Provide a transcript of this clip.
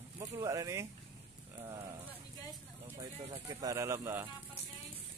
Mau keluar dah ni. Sampai itu sakit lah dalam dah.